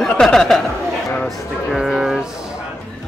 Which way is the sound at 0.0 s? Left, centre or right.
Centre.